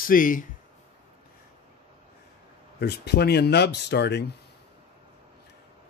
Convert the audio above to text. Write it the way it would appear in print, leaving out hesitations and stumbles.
See, there's plenty of nubs starting.